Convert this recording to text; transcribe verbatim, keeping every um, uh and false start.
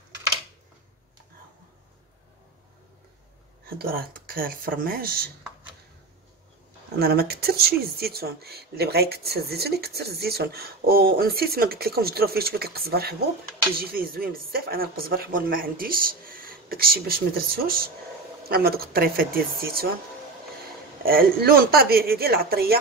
هادو راه داك الفرماج، أنا راه ما كثرتش فيه الزيتون، اللي بغى يكثر الزيتون يكثر الزيتون. ونسيت ما قلت لكمش ديروا فيه شوية القزبر حبوب، كيجي فيه زوين بزاف. أنا القزبر حبوب ما عنديش داكشي باش ما درتوش. اما دوك الطريفات ديال الزيتون، اللون طبيعي ديال العطريه.